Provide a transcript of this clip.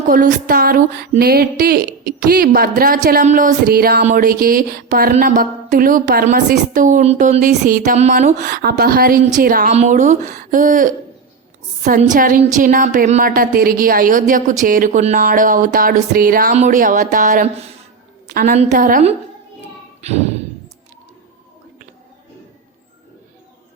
కొలుస్తారు. నేటికి భద్రాచలంలో శ్రీరాముడికి పర్ణ భక్తులు పరమశిస్తూ ఉంటుంది. సీతమ్మను అపహరించి రాముడు సంచరించిన పిమ్మట తిరిగి అయోధ్యకు చేరుకున్నాడు అవుతాడు. శ్రీరాముడి అవతారం అనంతరం.